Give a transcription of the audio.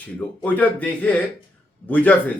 ছিল, ওইটা দেখে বুঝা ফেলছে।